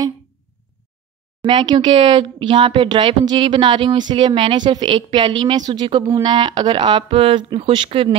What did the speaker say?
मैं क्योंकि यहाँ पे ड्राई पंजीरी बना रही हूँ इसलिए मैंने सिर्फ एक प्याली में सूजी को भूना है। अगर आप खुश्क नहीं।